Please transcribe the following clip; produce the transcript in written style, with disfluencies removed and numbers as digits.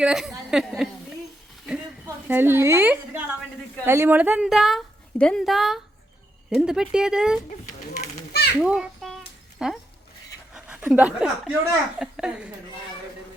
ലല്ലി, ലല്ലി മോളെ, ഇതെന്താ? ഇതെന്താ? ഇതെന്ത് പെട്ടിയത്? അയ്യോ. ഏ? എന്താ?